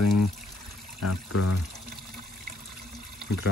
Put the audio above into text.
At the